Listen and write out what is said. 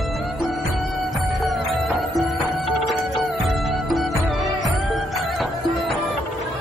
(no speech)